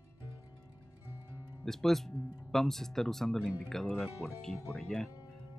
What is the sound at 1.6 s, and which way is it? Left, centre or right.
Speech, centre.